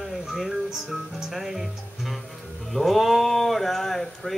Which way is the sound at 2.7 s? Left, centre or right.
Centre.